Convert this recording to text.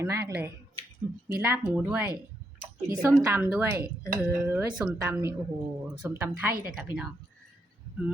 มากเลย มีลาบหมูด้วย มีส้มตำด้วย เออส้มตำนี่โอ้โหส้มตำไทยเลยค่ะพี่น้อง